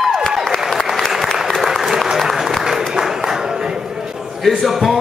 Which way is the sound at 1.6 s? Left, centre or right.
Centre.